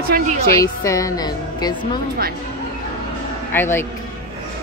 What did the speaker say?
Which one do you like? Jason and Gizmo. Which one? I like.